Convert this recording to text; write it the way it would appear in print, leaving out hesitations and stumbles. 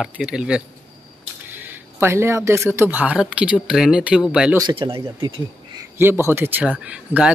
भारतीय रेलवे। पहले आप देख सकते हो भारत की जो ट्रेनें थी वो बैलों से चलाई जाती थी। ये बहुत ही अच्छा। गाय।